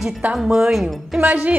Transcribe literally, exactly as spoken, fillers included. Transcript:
De tamanho. Imagina!